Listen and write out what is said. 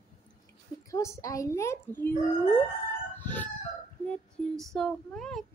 Because I love you. Love you so much.